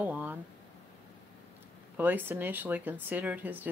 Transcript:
On. Police initially considered his